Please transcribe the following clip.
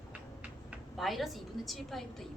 거야. 마이너스 2분의 7파이부터.